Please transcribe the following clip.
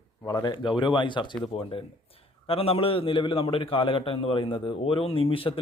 വളരെ ഗൗരവമായി ചർച്ച ചെയ്ത് പോകേണ്ടതുണ്ട്. കാരണം നമ്മൾ നിലവിൽ നമ്മുടെ ഒരു കാലഘട്ടം എന്ന് പറയുന്നത് ഓരോ നിമിഷത്തിലും.